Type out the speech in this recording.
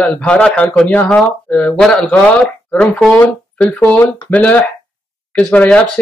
البهارات حقلكم إياها: ورق الغار، قرنفل، فلفل، ملح، كزبره يابسة.